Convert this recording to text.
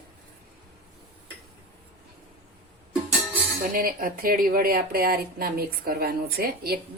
બંનેને હથેળી વડે આપણે આ રીતના મિક્સ કરવાનું છે. એક.